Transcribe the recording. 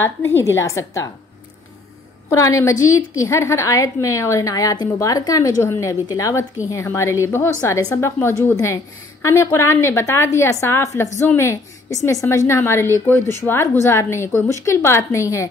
नहीं दिला सकता। कुरान मजीद की हर हर आयत में और इन आयात मुबारका में जो हमने अभी तिलावत की हैं, हमारे लिए बहुत सारे सबक मौजूद हैं। हमें कुरान ने बता दिया साफ़ लफ्ज़ों में, इसमें समझना हमारे लिए कोई दुश्वार गुजार नहीं, कोई मुश्किल बात नहीं है।